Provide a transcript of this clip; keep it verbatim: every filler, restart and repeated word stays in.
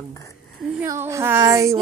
No. Hi!